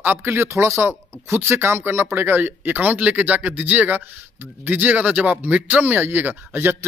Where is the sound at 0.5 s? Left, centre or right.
Right.